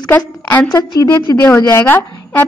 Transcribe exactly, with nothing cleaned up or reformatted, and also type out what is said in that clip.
इसका आंसर सीधे सीधे हो जाएगा। यहाँ।